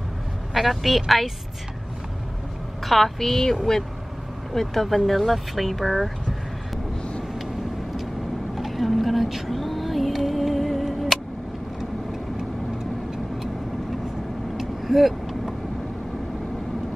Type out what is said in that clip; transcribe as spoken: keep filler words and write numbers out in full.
I got the iced coffee with with the vanilla flavor. Okay, I'm gonna try it.